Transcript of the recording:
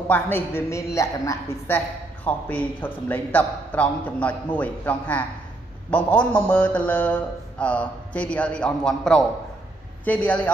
បាសនេះវាមានលក្ខណៈពិសេសខុសពីឈុតសំឡេងទឹកត្រង់ចំណុចមួយត្រង់ថាបងប្អូនមកមើលទៅលើ JBL Eon 1 Pro JBL.